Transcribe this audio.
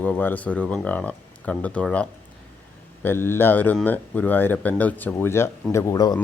ഗോപാല സ്വരൂപം കാണാം, കണ്ടു തൊഴാം. അപ്പം എല്ലാവരും ഒന്ന് ഗുരുവായൂരപ്പന്റെ ഉച്ചപൂജ എന്റെ കൂടെ വന്ന്.